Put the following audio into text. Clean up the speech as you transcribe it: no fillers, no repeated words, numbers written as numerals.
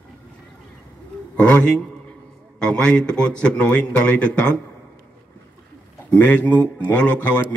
Ohin, ha'u mai ita-boot sira-nia oin dala ida tan, mezmu molok ha'u.